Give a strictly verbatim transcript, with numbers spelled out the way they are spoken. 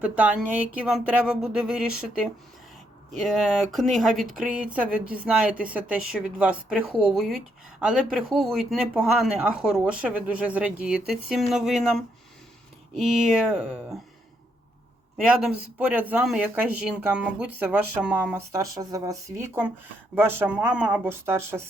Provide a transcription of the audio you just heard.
Питання, які вам треба буде вирішити. Е, Книга відкриється, ви дізнаєтеся те, що від вас приховують, але приховують не погане, а хороше. Ви дуже зрадієте цим новинам. І е, рядом з- поряд з вами якась жінка, мабуть, це ваша мама, старша за вас віком, ваша мама або старша.